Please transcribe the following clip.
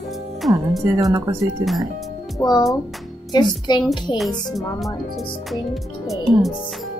うん、全然お腹空いてない。 Well, just in case, Mama, just in case.